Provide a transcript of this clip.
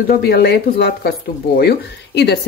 Dobije lepu zlatkastu boju i da se